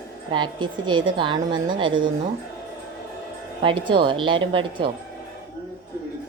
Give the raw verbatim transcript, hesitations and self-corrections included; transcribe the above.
Practice ചെയ്ത് കാണുമെന്ന് കരുതുന്നു. പഠിച്ചോ? എല്ലാവരും പഠിച്ചോ?